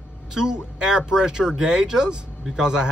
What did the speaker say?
Two air pressure gauges, because I